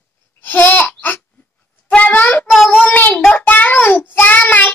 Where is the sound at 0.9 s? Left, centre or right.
Left.